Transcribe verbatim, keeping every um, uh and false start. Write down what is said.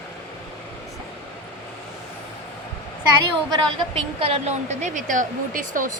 శారీ ఓవరాల్గా పింక్ కలర్లో ఉంటుంది, విత్ బూటీస్తో.